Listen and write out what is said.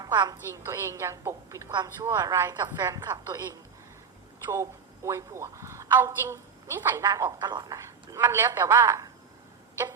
ความจริงตัวเองยังปกปิดความชั่วร้ายกับแฟนคลับตัวเอง โชว์อวยผัว เอาจริงนิสัยนางออกตลอดนะ มันแล้วแต่ว่า